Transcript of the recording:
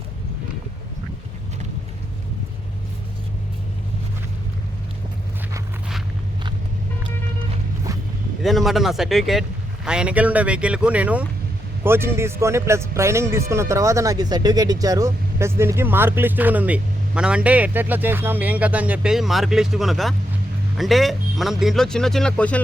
ఇదన్నమాట నా సర్టిఫికేట్. నా వెనకాల ఉండే వెహికల్కు నేను కోచింగ్ తీసుకొని ప్లస్ ట్రైనింగ్ తీసుకున్న తర్వాత నాకు ఈ సర్టిఫికేట్ ఇచ్చారు. ప్లస్ దీనికి మార్క్ లిస్ట్ కూడా ఉంది. మనం అంటే ఎట్లెట్లా చేసినాం ఏం కదా అని చెప్పి మార్క్ లిస్ట్ కనుక అంటే మనం దీంట్లో చిన్న చిన్న క్వశ్చన్లు.